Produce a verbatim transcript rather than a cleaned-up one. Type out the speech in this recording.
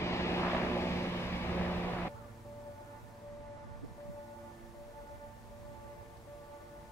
(no speech)